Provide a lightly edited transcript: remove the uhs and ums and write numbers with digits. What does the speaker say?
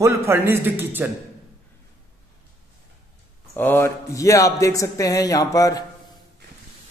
Full furnished kitchen. और ये आप देख सकते हैं यहाँ पर।